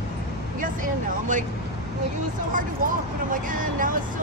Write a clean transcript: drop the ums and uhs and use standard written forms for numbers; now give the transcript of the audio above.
Yes and no. I'm like it was so hard to walk, but I'm like, now it's still.